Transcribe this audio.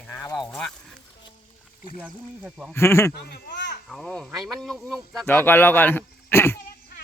หาเว้าเนาะ ผู้เดียวคือมีแค่สอง เอาให้มันยุบยุบ รอก่อนรอก่อน